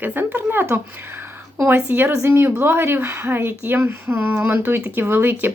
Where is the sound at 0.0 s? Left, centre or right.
Right.